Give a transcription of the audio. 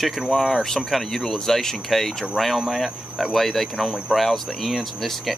Chicken wire or some kind of utilization cage around that. That way they can only browse the ends, and this